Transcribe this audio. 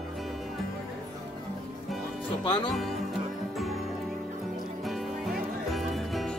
Στο πάνω.